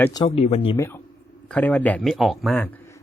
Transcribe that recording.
โชคดีวันนี้ไม่เขาเรียกว่าแดดไม่ออกมาก